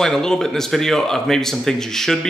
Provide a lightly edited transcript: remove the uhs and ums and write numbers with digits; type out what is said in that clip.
A little bit in this video of maybe some things you should be